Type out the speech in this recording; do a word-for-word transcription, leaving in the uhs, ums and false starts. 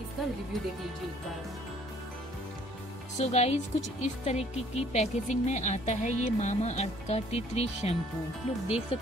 इसका रिव्यू देख लीजिए एक बार। सो गाइज, कुछ इस तरीके की पैकेजिंग में आता है ये मामा अर्थ का tea tree shampoo. आप लोग देख सकते।